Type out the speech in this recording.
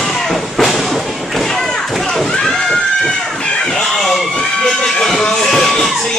Uh-oh, look at the resiliency.